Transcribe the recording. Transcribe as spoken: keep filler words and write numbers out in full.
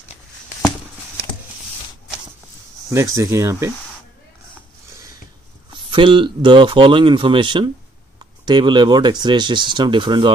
Next देखिए यहाँ पे, fill the following information table about X-ray system different.